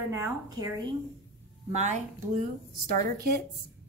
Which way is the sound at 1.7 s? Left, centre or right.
Right.